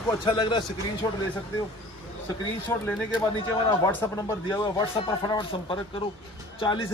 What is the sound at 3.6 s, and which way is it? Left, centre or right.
Speech, centre.